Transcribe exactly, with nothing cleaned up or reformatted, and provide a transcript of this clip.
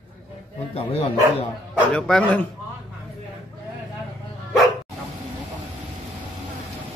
ต้องจับไว้ก่อนนะพี่ยา เดี๋ยวแป๊บนึง